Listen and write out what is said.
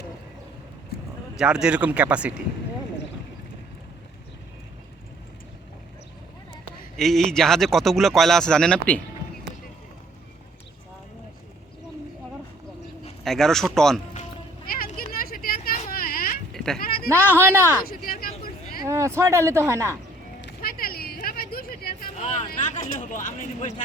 যার যেরকম ক্যাপাসিটি। এই জাহাজে কতগুলো কয়লা আছে জানেন আপনি? 1100 টন। এটা না হয় না, 6 ডালে তো হয় না।